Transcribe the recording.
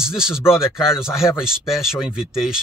This is Brother Carlos. I have a special invitation.